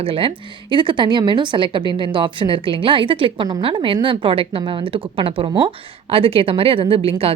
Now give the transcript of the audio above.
ஆகலை. இதுக்கு தனியாக மெனு செலக்ட் அப்படின்ற இந்த ஆப்ஷன் இருக்கு இல்லைங்களா, இதை கிளிக் பண்ணோம்னா நம்ம என்ன ப்ராடக்ட் நம்ம வந்துட்டு குக் பண்ண போகிறோமோ அதுக்கேற்ற மாதிரி அது வந்து பிளிங்க்.